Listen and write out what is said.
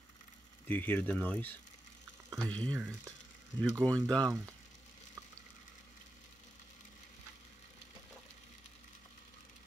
Do you hear the noise? I hear it. You're going down.